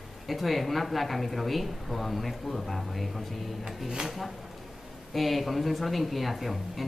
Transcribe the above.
Esto es una placa microbit con un escudo para poder conseguir la pila esta, con un sensor de inclinación.